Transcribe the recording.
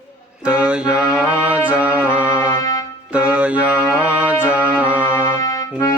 तया जा, तया जा.